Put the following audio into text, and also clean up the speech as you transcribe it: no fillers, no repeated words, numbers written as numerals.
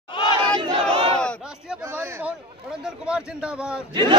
राष्ट्रीय प्रभारी मनोरंजन कुमार जिंदाबाद।